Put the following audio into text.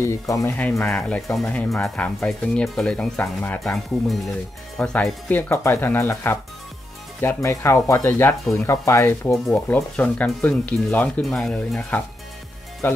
ก็ไม่ให้มาอะไรก็ไม่ให้มาถามไปก็เงียบก็เลยต้องสั่งมาตามคู่มือเลยพอใส่เปี้ยงเข้าไปเท่านั้นแหละครับ ยัดไม่เข้าพอจะยัดฝืนเข้าไปพอบวกลบชนกันปึ้งกลิ่นร้อนขึ้นมาเลยนะครับ ก็